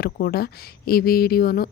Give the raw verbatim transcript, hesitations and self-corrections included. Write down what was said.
కూడా ఈ వీడియోను.